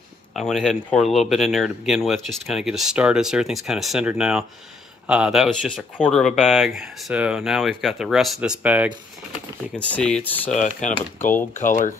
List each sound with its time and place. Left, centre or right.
0.3 s speech: centre
9.8 s speech: centre
10.5 s speech: left